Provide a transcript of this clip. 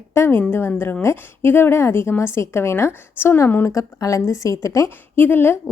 கரெக்டாக வெந்து வந்துருங்க. இதை விட அதிகமாக சேர்க்க வேணாம். ஸோ நான் 3 கப் அளந்து சேர்த்துட்டேன். இதில்